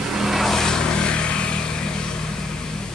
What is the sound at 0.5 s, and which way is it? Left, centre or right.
Vehicle, centre.